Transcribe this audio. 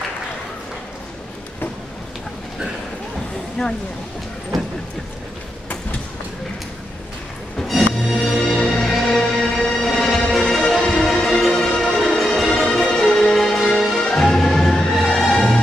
Not yet.